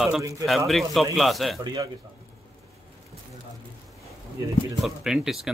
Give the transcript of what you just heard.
Colouring के साथ और फैब्रिक टॉप नई क्लास है बढ़िया के साथ। ये देखिए डिजाइन। और प्रिंट इसके।